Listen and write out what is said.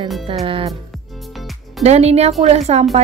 Center. Dan ini aku udah sampai.